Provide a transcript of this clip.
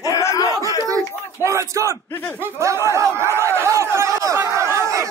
Moritz, komm!